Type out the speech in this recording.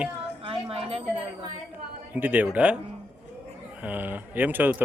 ఆయన మా ఇలాంటి దేవుడు కాబట్టి. ఇంటి దేవుడా? ఏం చదువుతావు?